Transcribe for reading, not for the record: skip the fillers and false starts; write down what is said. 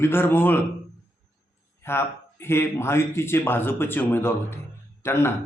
मुरलीधर मोहोळ हे महायुतीचे भाजपचे उमेदवार होते. त्यांना.